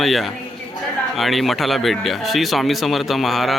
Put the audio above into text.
या आणि मठाला भेट द्या. श्री स्वामी समर्थ महाराज.